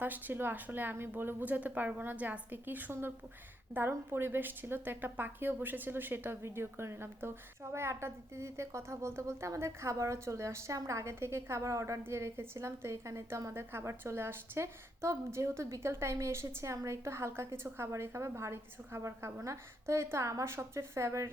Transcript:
ছিল, আসলে আমি বলে বোঝাতে পারবো না যে আজকে কি সুন্দর দারুণ পরিবেশ ছিল। তো একটা পাখিও বসেছিল, সেটাও ভিডিও করে নিলাম। তো সবাই আড্ডা দিতে দিতে কথা বলতে বলতে আমাদের খাবারও চলে আসছে। আমরা আগে থেকে খাবার অর্ডার দিয়ে রেখেছিলাম, তো এখানে তো আমাদের খাবার চলে আসছে। তো যেহেতু বিকেল টাইমে এসেছে, আমরা একটু হালকা কিছু খাবারই খাবো, ভারী কিছু খাবার খাবো না। তো এই তো আমার সবচেয়ে ফেভারিট।